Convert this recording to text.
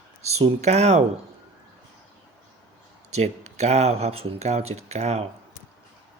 0979 ครับ 0979